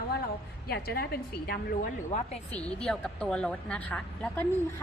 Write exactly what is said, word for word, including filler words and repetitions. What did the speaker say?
ว่าเราอยากจะได้เป็นสีดำล้วนหรือว่าเป็นสีเดียวกับตัวรถนะคะ แล้วก็นี่ค่ะ